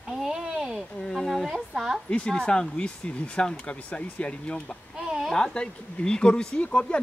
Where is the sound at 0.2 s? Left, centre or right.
Centre.